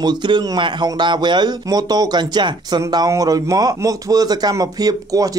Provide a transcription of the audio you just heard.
មួយគ្រឿងម៉ាក Honda Wave ម៉ូតូកញ្ចាស់សណ្ដោងរយម៉កមកធ្វើសកម្មភាពគាស់។